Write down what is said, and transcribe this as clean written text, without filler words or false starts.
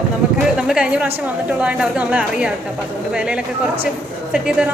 നമ്മൾ കഴിഞ്ഞ പ്രാവശ്യം വന്നിട്ടുള്ളതായിട്ട് അവർക്ക് നമ്മളെ അറിയാം കേട്ടോ. അപ്പോൾ അതുകൊണ്ട് വിലയിലൊക്കെ കുറച്ച് സെറ്റ് ചെയ്ത് തരാൻ.